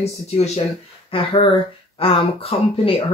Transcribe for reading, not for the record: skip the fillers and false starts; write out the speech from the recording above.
Institution, her company, her